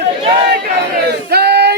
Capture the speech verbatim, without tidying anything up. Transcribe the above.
జై.